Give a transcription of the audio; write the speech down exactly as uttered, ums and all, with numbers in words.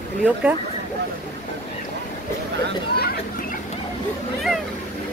اليوكا.